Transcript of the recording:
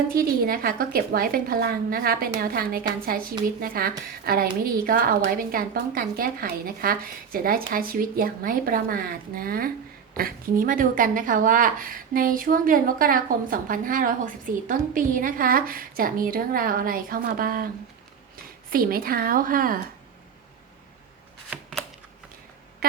ที่ดีนะคะ ก็เก็บไว้เป็นพลังนะคะ เป็นแนวทางในการใช้ชีวิตนะคะ อะไรไม่ดีก็เอาไว้เป็นการป้องกันแก้ไขนะคะ จะได้ใช้ชีวิตอย่างไม่ประมาทนะ อ่ะทีนี้มาดูกันนะคะว่าในช่วงเดือนมกราคม 2564 ต้นปีนะคะ จะมีเรื่องราวอะไรเข้ามาบ้าง สี่ไม้เท้าค่ะ